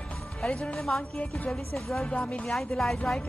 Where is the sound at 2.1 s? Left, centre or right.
Left.